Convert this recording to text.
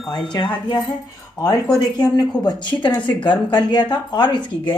Oil चढ़ा दिया है। ऑयल को देखिए हमने खूब अच्छी तरह से गर्म कर लिया था और इसकी गैस।